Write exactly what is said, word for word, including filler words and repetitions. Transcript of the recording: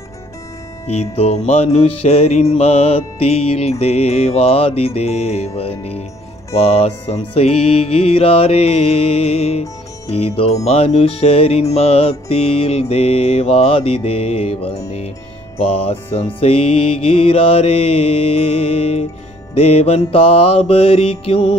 இதோ மனுஷரின் மத்தியில் தேவாதி தேவனே வாசம் செய்கிறாரே. இதோ மனுஷரின் மத்தியில் தேவாதி தேவனே வாசம் செய்கிறாரே. தேவன் தாபரிக்கும்.